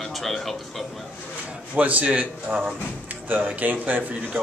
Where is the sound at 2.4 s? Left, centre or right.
Right.